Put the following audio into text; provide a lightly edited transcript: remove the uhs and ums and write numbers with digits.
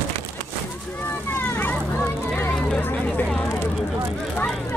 Maintain individual position.